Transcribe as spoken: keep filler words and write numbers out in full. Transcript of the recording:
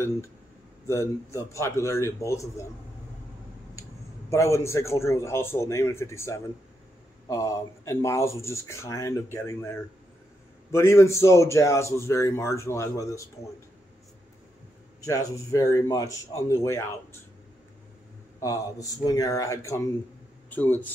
The, the popularity of both of them. But I wouldn't say Coltrane was a household name in fifty-seven. Um, and Miles was just kind of getting there. But even so, jazz was very marginalized by this point. Jazz was very much on the way out. Uh, the swing era had come to its